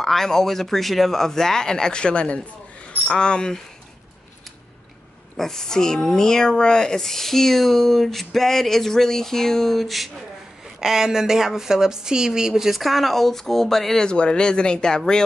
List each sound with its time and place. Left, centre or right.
0.0 s speech: centre
5.4 s speech: centre
14.1 s speech: centre